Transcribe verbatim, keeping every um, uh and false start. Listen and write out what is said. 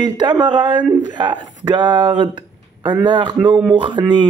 תמרן ואסגרד, אנחנו מוכנים.